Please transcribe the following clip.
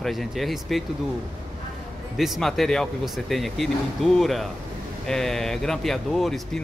Pra gente a respeito desse material que você tem aqui de pintura, grampeadores,